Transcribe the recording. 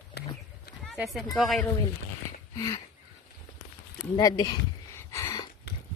Sesend ko kay Ruel. Daddy.